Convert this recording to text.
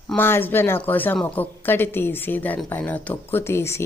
మా హస్బెండ్ నా కోసం ఒక్కొక్కటి తీసి దానిపైన తొక్కు తీసి.